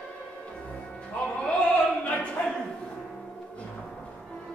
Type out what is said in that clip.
Come on, I tell you!